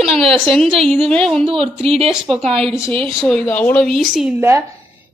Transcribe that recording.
நாங்கள் செஞ்ச இதுவே வந்து ஒரு 3 டேஸ் பக்கம் ஆயிடுச்சு. ஸோ இது அவ்வளோ ஈஸி இல்லை.